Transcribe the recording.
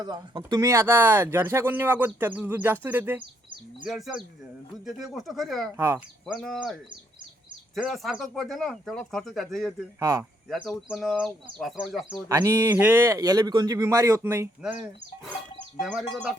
मग तुम्ही आता जर्शा कोणी वागवत, त्याचं दूध जास्त देते. जर्शा दूध देते, गोष्ट खरी आहे. पण ते सारखंच पडते ना, तेवढाच खर्च त्याचाही येते. याचं उत्पन्न वासराला जास्त होते. आणि हे याला बी कोणची बिमारी होत नाही? नाही, बेमारीचा.